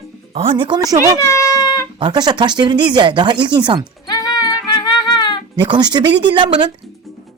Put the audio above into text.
Aa, ne konuşuyor bu? Arkadaşlar, taş devrindeyiz ya. Daha ilk insan. Ne konuştuğu belli değil lan bunun.